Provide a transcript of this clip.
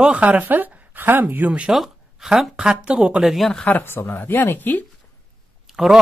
Ro harfi ham yumshoq, ham qattiq o'qiladigan harf hisoblanadi. Ya'niki ro.